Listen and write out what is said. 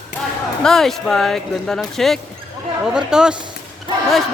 Nice spike. Ganda ng check. Overtoss. Nice.